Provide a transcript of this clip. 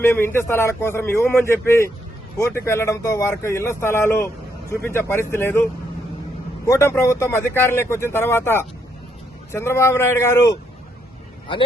మేము ఇంటి స్థలాల కోసం ఇవ్వమని చెప్పి కోర్టుకు వెళ్లడంతో వారికి ఇళ్ల స్థలాలు చూపించే పరిస్థితి లేదు. కూటమి ప్రభుత్వం అధికారంలోకి వచ్చిన తర్వాత చంద్రబాబు నాయుడు గారు.